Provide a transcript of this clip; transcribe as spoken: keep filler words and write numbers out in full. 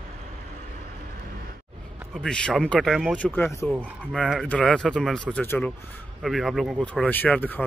अभी शाम का टाइम हो चुका है, तो मैं इधर आया था तो मैंने सोचा चलो अभी आप लोगों को थोड़ा शहर दिखा।